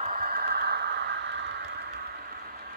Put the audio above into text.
(no speech)